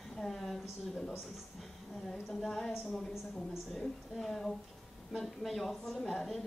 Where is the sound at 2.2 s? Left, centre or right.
Centre.